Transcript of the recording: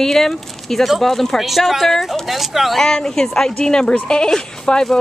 Meet him. He's at the Baldwin Park Shelter. Oh, now he's crawling. And his ID number is A50.